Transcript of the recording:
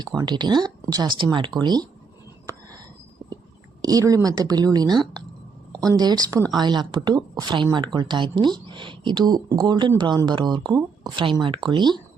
ಕ್ವಾಂಟಿಟಿನ ಜಾಸ್ತಿ ಮಾಡ್ಕೊಳ್ಳಿ. ಈರುಳ್ಳಿ ಮತ್ತು ಬೆಳ್ಳುಳ್ಳಿನ ಒಂದೆರಡು ಸ್ಪೂನ್ ಆಯಿಲ್ ಹಾಕ್ಬಿಟ್ಟು ಫ್ರೈ ಮಾಡ್ಕೊಳ್ತಾ ಇದ್ದೀನಿ. ಇದು ಗೋಲ್ಡನ್ ಬ್ರೌನ್ ಬರೋವರೆಗೂ ಫ್ರೈ ಮಾಡ್ಕೊಳ್ಳಿ.